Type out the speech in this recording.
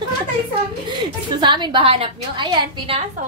So sa amin ba hanap nyo? Ayan, pinasok.